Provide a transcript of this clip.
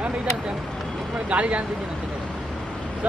Ma'am इधर से एक मिनट गाड़ी जाने दीजिए ना। चलेगा।